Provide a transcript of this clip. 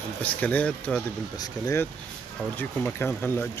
بالبسكليت، هذه بالبسكليت. حورجيكم مكان هلا.